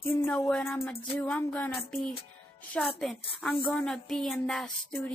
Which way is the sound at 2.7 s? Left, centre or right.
Centre.